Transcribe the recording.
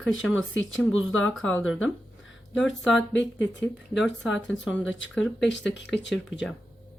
Aşaması için buzluğa kaldırdım. 4 saat bekletip 4 saatin sonunda çıkarıp 5 dakika çırpacağım.